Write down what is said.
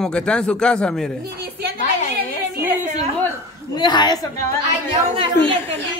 Como que está en su casa, mire. Ni diciéndole, mire, mire, mire. Ni disimula. Ni a eso, cabal. Ay, yo aún así entendí.